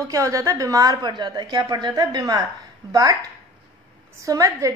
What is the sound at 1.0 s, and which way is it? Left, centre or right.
A woman's voice, right.